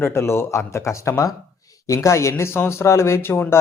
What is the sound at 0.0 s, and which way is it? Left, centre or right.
Speech, left.